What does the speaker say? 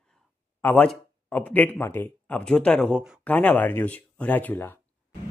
આવા જ અપડેટ માટે આપ જોતા રહો કાનાબાર ન્યૂઝ, રાજુલા.